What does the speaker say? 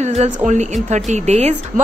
Results only in 30 days.